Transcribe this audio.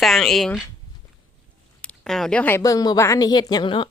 สร้างเอง อ้าว เดี๋ยวให้เบิ่งมื้อวานนี่เฮ็ดหยังเนาะ